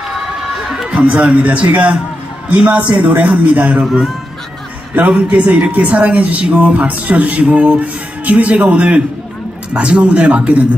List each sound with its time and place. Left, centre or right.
0.5 s a sound: centre
0.8 s music: right
3.4 s music: right
5.0 s music: right